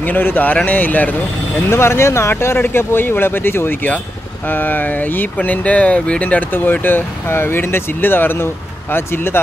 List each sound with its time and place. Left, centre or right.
0.0 s speech: left
1.7 s speech: left
6.5 s speech: left